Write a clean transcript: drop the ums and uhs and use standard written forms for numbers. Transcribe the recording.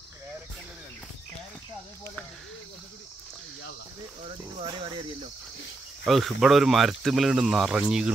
ഇവിടെ ഒരു മരത്തുമ്മലുണ്ട് നിറഞ്ഞിരിക്കണ്.